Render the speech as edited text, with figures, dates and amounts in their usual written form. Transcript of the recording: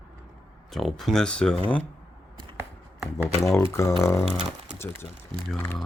자, 오픈했어요. 뭐가 나올까? 짜잔. 이야.